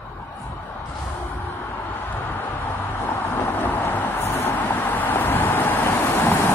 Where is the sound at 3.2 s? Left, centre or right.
Left.